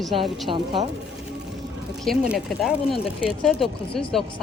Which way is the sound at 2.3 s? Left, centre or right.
Centre.